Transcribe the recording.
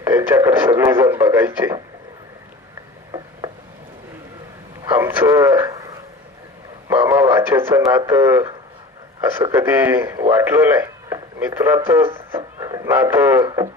त्यांच्याकडे सगळेजण बघायचे. आमचं मामा भाच्याचं नातं असं कधी वाटलं नाही, मित्राचंच नातं.